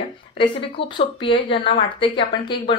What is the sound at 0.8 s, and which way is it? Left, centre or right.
Speech, left.